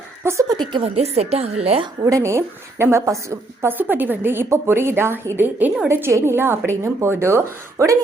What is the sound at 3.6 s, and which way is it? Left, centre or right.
A woman's voice, right.